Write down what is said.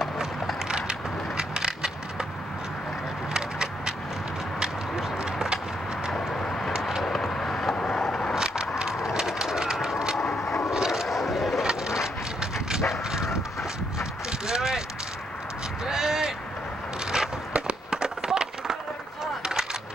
Do it! Do it! Fuck, I got it every time.